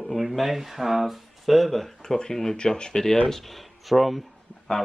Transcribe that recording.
We may have further Cooking with Josh videos from our